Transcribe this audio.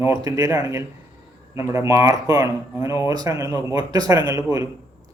North ഇന്ത്യയിലാണെങ്കിൽ നമ്മുടെ Marco ആണ്. അങ്ങനെ ഓരോ സ്ഥലങ്ങളിൽ നോക്കുമ്പോൾ ഒറ്റ സ്ഥലങ്ങളിൽ പോലും.